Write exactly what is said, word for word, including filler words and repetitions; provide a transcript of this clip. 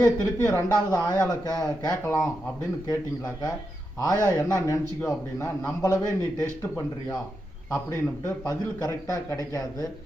திருப்பி ரெண்டாவது ஆயால கே கேட்கலாம் அப்படின்னு கேட்டிங்களாக்கா ஆயா என்ன நினச்சிக்கோ அப்படின்னா, நம்மளவே நீ டெஸ்ட்டு பண்ணுறியா அப்படின்னுட்டு பதில் கரெக்டாக கிடைக்காது.